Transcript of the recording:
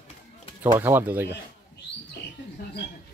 খাবার খাবার দে জায়গা।